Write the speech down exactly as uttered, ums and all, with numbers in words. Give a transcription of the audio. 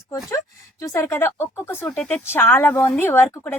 చూసారు కదా, ఒక్కొక్క సూట్ అయితే చాలా బాగుంది. వర్క్ కూడా.